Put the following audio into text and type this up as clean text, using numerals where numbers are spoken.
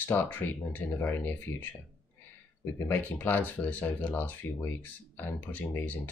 Start treatment in the very near future. We've been making plans for this over the last few weeks and putting these into